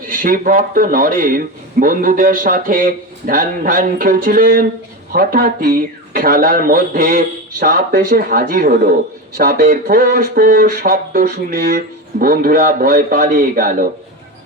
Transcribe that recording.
শিবভক্ত নরেন বন্ধুদের সাথে ধ্যান ধ্যান খেলছিলেন। হঠাৎই খেলার মধ্যে সাপ এসে হাজির হলো। সাপের ফোঁস ফোঁস শব্দ শুনে বন্ধুরা ভয় পালিয়ে গেল।